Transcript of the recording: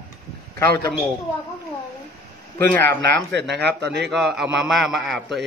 เข้าจมูก ตัวก็พอแล้ว เพิ่งอาบน้ำเสร็จนะครับ ตอนนี้ก็เอามาม่ามาอาบตัวเอง